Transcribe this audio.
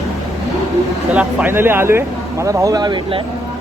चला, फायनली आलोय. माझा भाऊ मला भेटलाय.